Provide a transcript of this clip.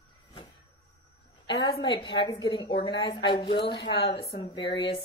As my pack is getting organized, I will have some various